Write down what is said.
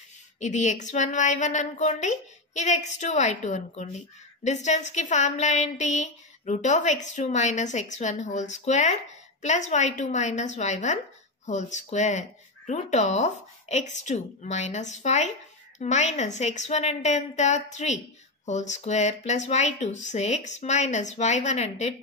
ఇది x1 y1 అనుకోండి, ఇది x2 y2 అనుకోండి. డిస్టెన్స్కి ఫార్ములా ఏంటి? Root of x2 minus x1 whole square plus y2 minus y1 whole square. Root of x2 minus 5 minus x1 అంటే ఎంత? 3 whole square plus y2 6 minus y1 అంటే.